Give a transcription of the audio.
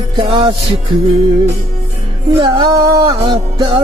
しくなった。